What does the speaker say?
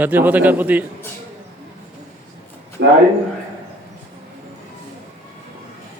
জাতীয় পতাকার প্রতি। 9।